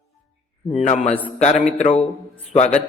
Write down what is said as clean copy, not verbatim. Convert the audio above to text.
નમસ્કાર મિત્રો, સ્વાગત.